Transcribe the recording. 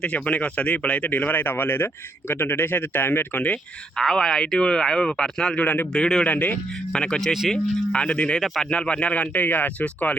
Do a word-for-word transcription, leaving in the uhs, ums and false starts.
చెప్పడానికి వస్తుంది. ఇప్పుడైతే డెలివరీ అయితే అవ్వలేదు. ఇంకా ట్వంటీ డేస్ అయితే టైం పెట్టుకోండి. ఆవు హైట్, ఆవు పర్సనల్ చూడండి, బ్రీడ్ చూడండి మనకు వచ్చేసి. అండ్ దీని అయితే పద్నాలుగు పద్నాలుగు అంటే ఇక చూసుకోవాలి.